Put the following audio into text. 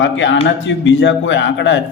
બાકી આનાથી બીજા કોઈ આંકડા.